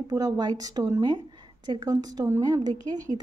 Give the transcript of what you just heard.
पूरा white stone में, Zircon stone में। अब देखिए।